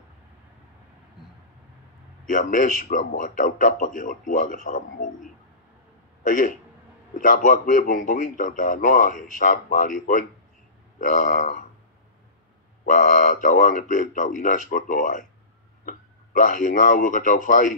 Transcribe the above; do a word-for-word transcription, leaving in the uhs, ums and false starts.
Ia mes pea mo tau tapa ke o tua ke whakamuri. Eke, e tāpu aku e pongpongin tau tā noa he sap māri koin, ia, wa tau ange pe tau inas koto ai. Lahi ngā ua ka tau whai.